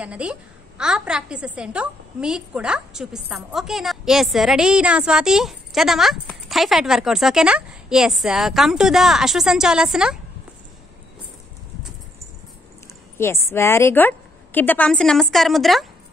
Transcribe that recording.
అన్నది ఆ ప్రాక్టీసెస్ ఏంటో మీకు కూడా చూపిస్తాము. ఓకేనా? ఎస్, రెడీ నా స్వాతి? చేద్దామా thigh fat workouts? ఓకేనా? Yes, come to the Ashwasanchalasana. Yes, very good. Keep the palms in namaskara mudra.